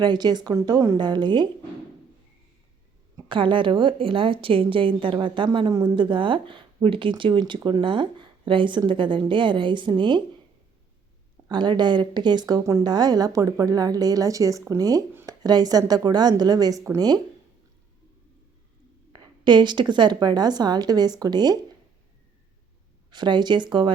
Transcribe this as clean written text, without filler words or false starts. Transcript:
Fry చేసుకుంటూ ఉండాలి. Colour ఇలా చేంజ్ అయిన తర్వాత మనం ముందుగా ఉడికించి ఉంచుకున్న రైస్ ఉంది కదండి, ఆ రైస్ని అలా డైరెక్ట్గా వేసుకోకుండా ఇలా పొడి పొడిలాడి ఇలా చేసుకుని రైస్ అంతా కూడా అందులో వేసుకుని టేస్ట్కి సరిపడా సాల్ట్ వేసుకుని ఫ్రై చేసుకోవాలి.